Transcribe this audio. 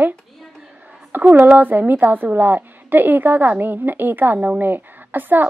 အခုလောလောဆယ် မိသားစုလိုက် 1 ဧကကနေ 2 ဧကနှုန်းနဲ့ အစ